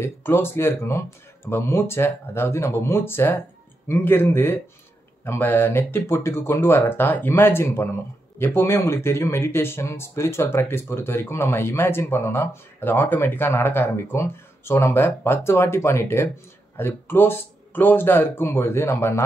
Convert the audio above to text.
க்ளோஸ்லேயே இருக்கணும். நம்ம மூச்சை, அதாவது நம்ம மூச்சை இங்கேருந்து நம்ம நெத்தி பொட்டுக்கு கொண்டு வரதா இமேஜின் பண்ணணும். எப்போவுமே உங்களுக்கு தெரியும், meditation spiritual practice பொறுத்த வரைக்கும் நம்ம இமேஜின் பண்ணோம்னா அது ஆட்டோமேட்டிக்காக நடக்க ஆரம்பிக்கும். ஸோ நம்ம 10 வாட்டி பண்ணிவிட்டு அது க்ளோஸ்டாக இருக்கும்பொழுது நம்ம